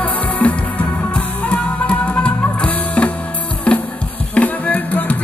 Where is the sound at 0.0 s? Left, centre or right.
Left.